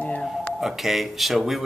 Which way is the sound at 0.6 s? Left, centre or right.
Centre.